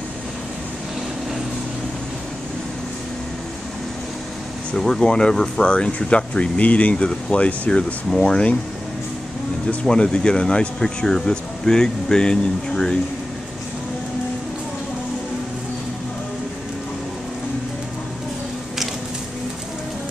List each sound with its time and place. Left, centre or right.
4.7 s speech: centre; by 7.8 s left
8.1 s speech: centre
9.8 s speech: centre